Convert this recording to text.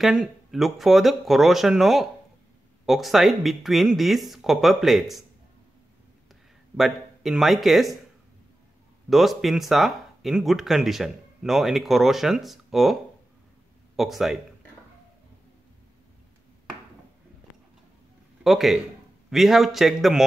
Can look for the corrosion or oxide between these copper plates. But in my case, those pins are in good condition, no any corrosions or oxide. Okay, we have checked the